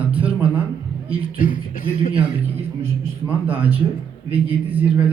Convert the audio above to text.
Tırmanan ilk Türk ve dünyadaki ilk Müslüman dağcı ve 7 zirveler.